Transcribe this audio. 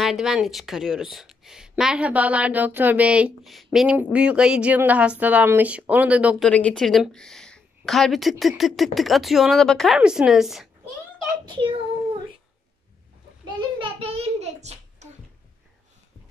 Merdivenle çıkarıyoruz. Merhabalar doktor bey. Benim büyük ayıcığım da hastalanmış. Onu da doktora getirdim. Kalbi tık tık tık tık tık atıyor. Ona da bakar mısınız? Geçiyor. Benim bebeğim de çıktı.